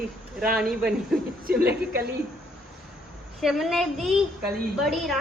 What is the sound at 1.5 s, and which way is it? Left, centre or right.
Speech, right.